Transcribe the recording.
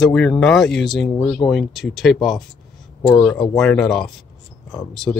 That we are not using, we're going to tape off or a wire nut off, so